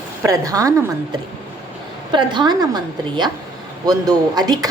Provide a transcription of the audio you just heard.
ಪ್ರಧಾನಮಂತ್ರಿಯ ಒಂದು ಅಧಿಕಾರ.